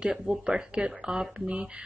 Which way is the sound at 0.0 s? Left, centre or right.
Centre.